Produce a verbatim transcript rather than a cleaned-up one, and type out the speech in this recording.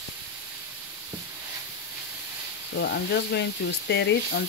So I'm just going to stir it.